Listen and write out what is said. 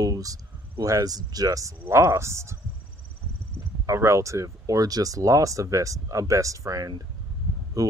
Who has just lost a relative or just lost a best friend who